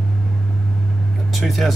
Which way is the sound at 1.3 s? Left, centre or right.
Centre.